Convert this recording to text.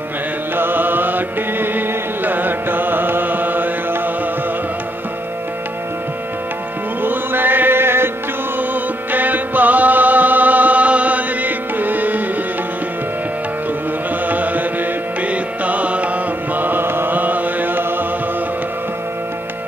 میں لاڈی لڈایا۔ بھولے چوکے بارک، توں ہر پتا مایا۔